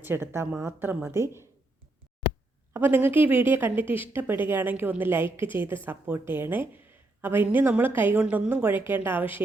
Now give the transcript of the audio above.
കുഴച്ചെടുത്താൽ മാത്രം മതി. അപ്പോൾ നിങ്ങൾക്ക് ഈ വീഡിയോ കണ്ടിട്ട് ഇഷ്ടപ്പെടുകയാണെങ്കിൽ ഒന്ന് ലൈക്ക് ചെയ്ത് സപ്പോർട്ട് ചെയ്യണേ. അപ്പോൾ ഇനി നമ്മൾ കൈകൊണ്ടൊന്നും കുഴക്കേണ്ട ആവശ്യം.